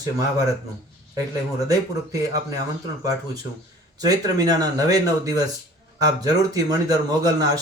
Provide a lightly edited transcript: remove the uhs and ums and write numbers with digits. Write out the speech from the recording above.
છે મહાભારતનું. એટલે હું હૃદયપૂર્વકથી આપને આમંત્રણ પાઠવું છું. ચૈત્ર મહિનાના નવે નવ દિવસ આપ જરૂરથી મણિધર મોગલના.